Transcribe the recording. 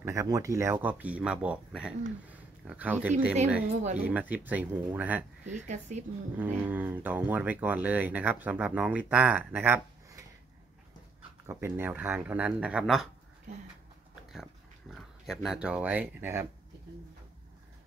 นะครับ งวดที่แล้วก็ผีมาบอกนะฮะ เข้าเต็มๆเลย ผีมาซิบใส่หูนะฮะ ผีกระซิบหู ต่องวดไว้ก่อนเลยนะครับสำหรับน้องลิต้านะครับ ก็เป็นแนวทางเท่านั้นนะครับเนาะ ค่ะ ครับแคปหน้าจอไว้นะครับ